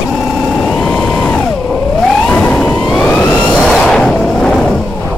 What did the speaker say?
(no speech)